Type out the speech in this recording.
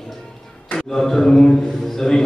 Good afternoon सभी।